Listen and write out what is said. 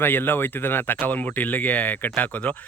ಎಲ್ಲ ಹೋಯ್ತಿದ್ದನ್ನ ತಕ ಬಂದ್ಬಿಟ್ಟು ಇಲ್ಲಿಗೆ ಕಟ್ಟಾಕಿದ್ರು.